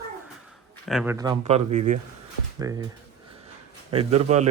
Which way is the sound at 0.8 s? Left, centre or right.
Centre.